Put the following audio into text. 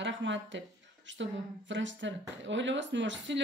Рахмат деп, чтобы врачтар ойлобосун, может.